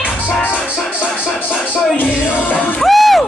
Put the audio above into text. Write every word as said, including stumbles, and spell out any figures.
Say, say, say, say, say, say, yeah.